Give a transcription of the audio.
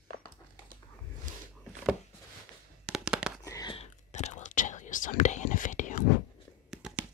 That I will tell you someday in a video.